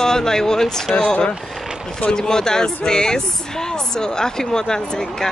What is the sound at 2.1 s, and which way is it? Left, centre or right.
Speech, centre.